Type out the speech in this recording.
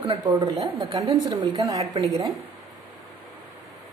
Coconut பவுடரில் இந்த condensed மில்கை நான் add பண்ணிக்கிறேன்.